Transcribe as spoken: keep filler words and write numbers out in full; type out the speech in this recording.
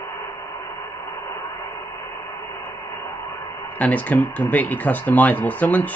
And it's com- completely customizable. Someone